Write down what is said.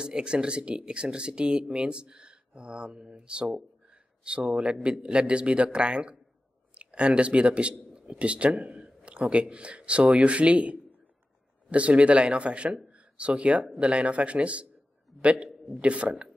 Eccentricity. Eccentricity means so let this be the crank and this be the piston. Okay, so usually this will be the line of action. So here the line of action is bit different.